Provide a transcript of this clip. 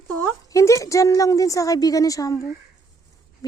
Hindi, dyan lang din sa kaibigan ni Shambo.